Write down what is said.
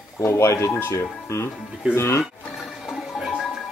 Well, why didn't you? Hmm? Because... Right.